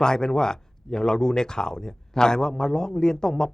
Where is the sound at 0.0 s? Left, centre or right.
Left.